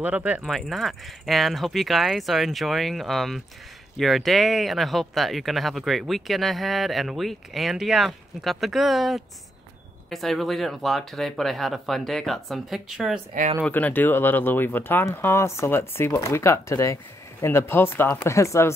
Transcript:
Little bit, might not. And hope you guys are enjoying your day, and I hope that you're gonna have a great weekend ahead and week. And yeah, got the goods. Guys, I really didn't vlog today, but I had a fun day, got some pictures, and we're gonna do a little Louis Vuitton haul. So let's see what we got today in the post office. I was